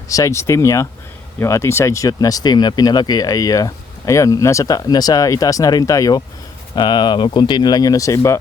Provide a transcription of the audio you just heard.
Side stem niya, yung ating side shoot na stem na pinalaki ay ayun, nasa itaas na rin tayo. Kunti na lang yun nasa iba.